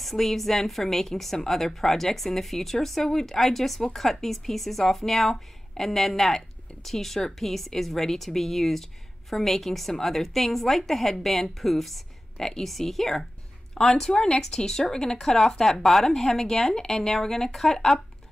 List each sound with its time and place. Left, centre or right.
0.0 s a woman's voice: centre